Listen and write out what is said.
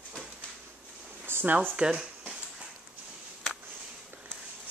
Smells good.